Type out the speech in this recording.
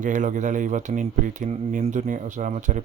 ಹೇಳೋಗಿದ್ದಾಳೆ, ಇವತ್ತು ನಿನ್ನ ಪ್ರೀತಿ ನಿಂದು ರಾಮಾಚಾರಿ.